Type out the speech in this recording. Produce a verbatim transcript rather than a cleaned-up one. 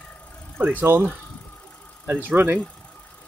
Well, it's on and it's running.